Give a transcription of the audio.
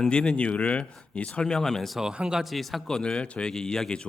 견디는 이유를 설명하면서 한 가지 사건을 저에게 이야기해.